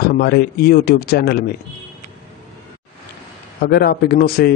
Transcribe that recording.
हमारे YouTube channel में। अगर आप इग्नू से